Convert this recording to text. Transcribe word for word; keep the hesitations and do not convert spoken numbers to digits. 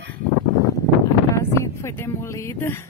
A casinha que foi demolida.